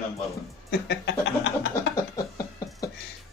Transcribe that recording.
Барган.